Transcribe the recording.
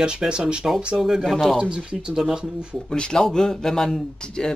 Hat später einen Staubsauger gehabt, auf dem sie fliegt, und danach ein UFO. Und ich glaube, wenn man